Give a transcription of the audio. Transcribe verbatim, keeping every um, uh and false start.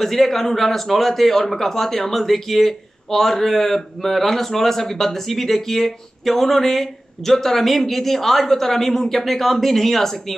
वज़ीर कानून राना सनाउल्लाह थे और मकाफ़ात अमल देखिए और राना सनाउल्लाह साहब की बदनसीबी देखिए कि उन्होंने जो तरामीम की थी, आज वो तरामीम उनके अपने काम भी नहीं आ सकती।